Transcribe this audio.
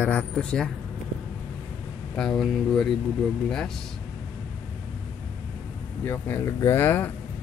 300 ya, tahun 2012, joknya lega.